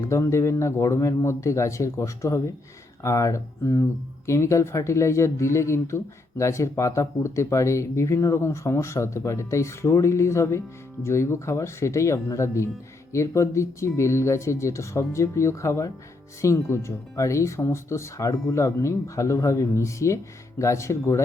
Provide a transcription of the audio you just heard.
একদম দেবেন না, গরমের মধ্যে গাছের কষ্ট হবে। আর কেমিক্যাল ফার্টিলাইজার দিলে কিন্তু গাছের পাতা পুড়তে পারে, বিভিন্ন রকম সমস্যা হতে পারে। তাই স্লো রিলিজ হবে জৈব খাবার, সেটাই আপনারা দিন। এরপর দিচ্ছি বেল গাছের যেটা সবচেয়ে প্রিয় খাবার, শিংকুচো। আর এই সমস্ত সারগুলো আপনি ভালোভাবে মিশিয়ে গাছের গোড়ায়।